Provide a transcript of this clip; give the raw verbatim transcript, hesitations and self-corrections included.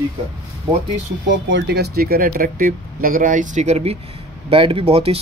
Sticker बहुत ही super quality का sticker है, अट्रैक्टिव लग रहा है स्टिकर भी। बेड भी बहुत ही।